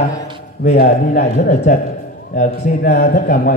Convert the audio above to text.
Vì đi lại rất là chật. Xin tất cả mọi.